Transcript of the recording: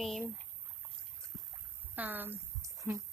Um.